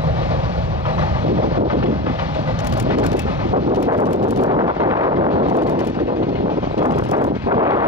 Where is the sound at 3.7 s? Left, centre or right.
Centre.